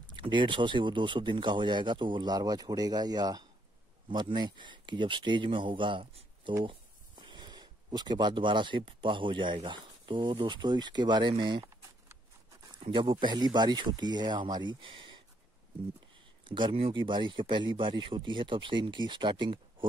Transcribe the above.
150 से वो 200 दिन का हो जाएगा तो वो लार्वा छोड़ेगा या मरने की जब स्टेज में होगा तो उसके बाद दोबारा से पुप्पा हो जाएगा। तो दोस्तों इसके बारे में जब वो पहली बारिश होती है, हमारी गर्मियों की बारिश, जब पहली बारिश होती है तब से इनकी स्टार्टिंग हो।